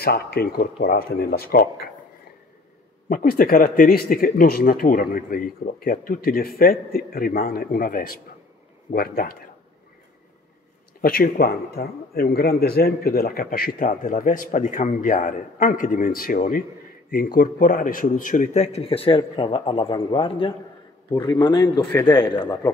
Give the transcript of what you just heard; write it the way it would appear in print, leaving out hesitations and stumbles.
Sacche incorporate nella scocca. Ma queste caratteristiche non snaturano il veicolo, che a tutti gli effetti rimane una Vespa. Guardatela. La 50 è un grande esempio della capacità della Vespa di cambiare anche dimensioni e incorporare soluzioni tecniche sempre all'avanguardia, pur rimanendo fedele alla propria